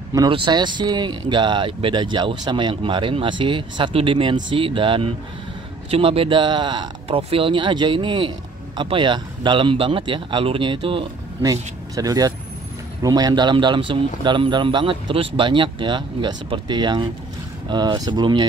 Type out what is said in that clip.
Menurut saya sih nggak beda jauh sama yang kemarin, masih satu dimensi dan cuma beda profilnya aja. Ini apa ya, dalam banget ya alurnya itu nih, bisa dilihat lumayan dalam-dalam banget, terus banyak ya, nggak seperti yang sebelumnya.